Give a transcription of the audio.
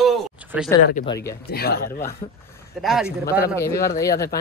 فرشتہ ݙر کے بھڄ ڳئے۔ واہ یار واہ۔ تے ݙاہ دی دربار۔ مطلب کہ ویور اے آہدے۔